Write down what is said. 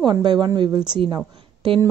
One by one we will see now. 10.